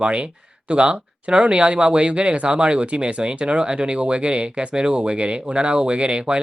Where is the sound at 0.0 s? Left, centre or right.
Right.